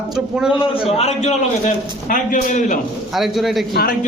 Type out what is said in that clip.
মাত্র 1500। 1500। আরেক জোড়া লগে দেন, আরেক জোড়া মেরে দিলাম। আরেক জোড়া এটা কি? আরেক।